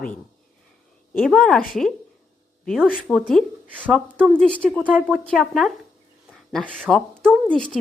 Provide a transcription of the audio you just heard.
এবার আসি বৃহস্পতির সপ্তম দৃষ্টি কোথায় পড়ছে আপনার? না, সপ্তম দৃষ্টি।